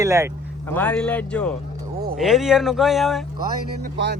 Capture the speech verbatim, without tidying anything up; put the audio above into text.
Light, મારી light જો. Arrear નું કઈ આવે? કઈ નહીં.